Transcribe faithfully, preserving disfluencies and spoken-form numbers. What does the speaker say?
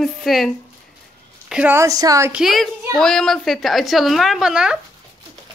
Misin? Kral Şakir boyama seti açalım, ver bana.